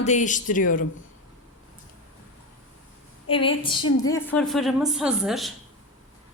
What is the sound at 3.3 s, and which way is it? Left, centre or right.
A woman's voice, centre.